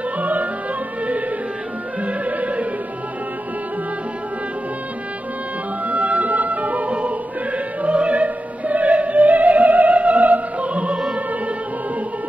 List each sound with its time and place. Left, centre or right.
0.2 s music: right
2.0 s music: right
5.9 s music: right
10.7 s opera: right